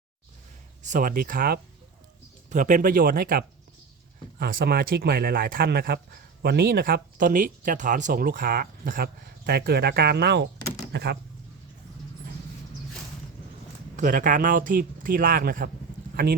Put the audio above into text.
สวัสดีครับ เผื่อเป็นประโยชน์ให้กับ สมาชิกใหม่หลาย ๆ ท่านนะครับ วันนี้นะครับต้นนี้จะถอนส่งลูกค้านะครับ แต่เกิดอาการเน่านะครับ เกิดอาการเน่าที่รากนะครับ อันนี้